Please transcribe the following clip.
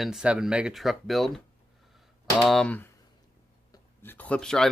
N7 Megatruck build. The clips are, I